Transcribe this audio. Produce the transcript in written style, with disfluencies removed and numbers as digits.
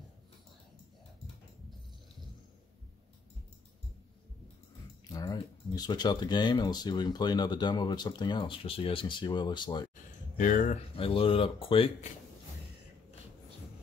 All right, let me switch out the game and we'll see if we can play another demo of it, something else, just so you guys can see what it looks like. Here, I loaded up Quake.